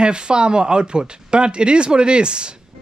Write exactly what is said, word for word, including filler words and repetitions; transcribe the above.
Have far more output. But it is what it is.